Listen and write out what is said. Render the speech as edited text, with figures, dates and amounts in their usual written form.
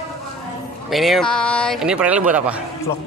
Ini Prilly buat apa? Vlog.